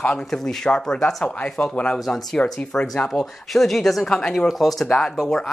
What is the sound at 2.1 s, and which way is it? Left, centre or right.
Speech, centre.